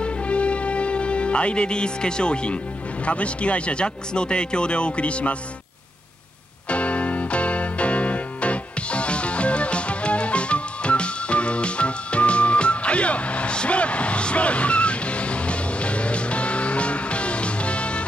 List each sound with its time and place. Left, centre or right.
0.0 s music: left
3.1 s speech: left
6.7 s music: left